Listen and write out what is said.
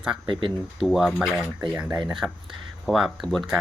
ฟักไปเป็นตัวแมลงแต่อย่างใดนะครับ เพราะว่ากระบวนการ